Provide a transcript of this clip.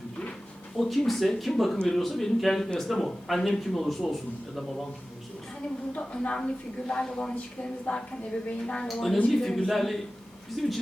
Çünkü o kimse, kim bakım veriyorsa benim kendi nesnem o. Annem kim olursa olsun ya da babam kim olursa olsun. Hani burada önemli figürlerle olan ilişkilerimiz derken ebeveynlerle olan Önemli ilişkilerimiz. figürlerle bizim için.